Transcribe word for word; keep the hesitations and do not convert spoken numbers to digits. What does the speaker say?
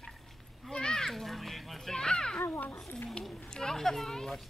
I want I want to. Maybe we watch.